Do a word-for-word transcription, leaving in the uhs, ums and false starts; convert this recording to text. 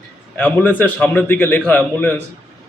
অ্যাম্বুলেন্সের সামনের দিকে লেখা অ্যাম্বুলেন্স।